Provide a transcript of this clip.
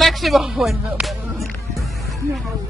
Máximo esfuerzo.